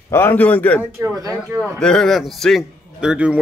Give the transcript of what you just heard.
I'm doing good. Thank you, thank you. They're see, they're doing.